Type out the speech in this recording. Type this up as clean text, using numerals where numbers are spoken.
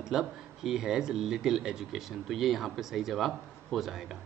मतलब he has little education. तो ये यहाँ पे सही जवाब हो जाएगा।